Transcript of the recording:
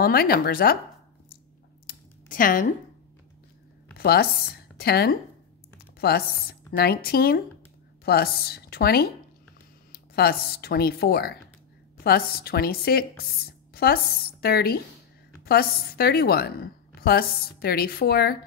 All my numbers up. 10 plus 10 plus 19 plus 20 plus 24 plus 26 plus 30 plus 31 plus 34.